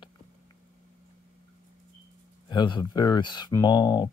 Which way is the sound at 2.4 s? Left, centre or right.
Centre.